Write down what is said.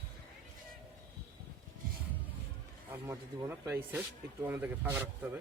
আর মাটি দিব না, প্রায় শেষ। একটু আমাদেরকে ফাঁকা রাখতে হবে।